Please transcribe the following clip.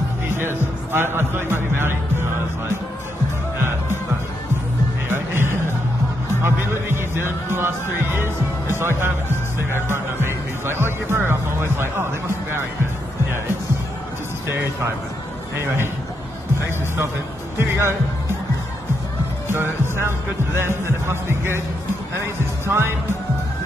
Yes. I thought you might be Maori, and I was like, yeah, but anyway. I've been living in New Zealand for the last 3 years, and so I kind of just assume everyone I meet who's like, "Oh, yeah, bro," I'm always like, "Oh, they must be Maori," but yeah, it's just a stereotype. But anyway, thanks for stopping. Here we go. So it sounds good to them, then it must be good. That means it's time.